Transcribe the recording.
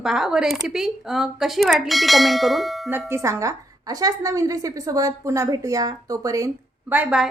पहा व रेसिपी कशी वाटली ती कमेंट करून नक्की सांगा. अशाच नवीन रेसिपीसोबत पुन्हा भेटूया. तोपर्यंत बाय बाय.